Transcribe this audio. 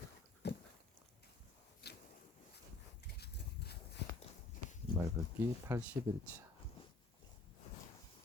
말걷기 81차.